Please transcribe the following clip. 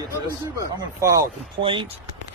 I'm going to file a complaint.